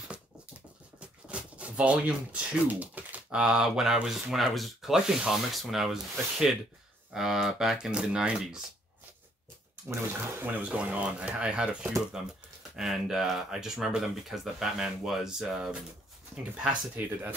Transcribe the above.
Volume 2. When I was collecting comics when I was a kid, back in the 90s, when it was going on, I had a few of them, and I just remember them because the Batman was incapacitated at